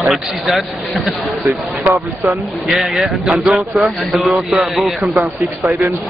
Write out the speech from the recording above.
Maxi's dad. So father and son. Yeah, and daughter. And daughter. Have all come down to see Crusading.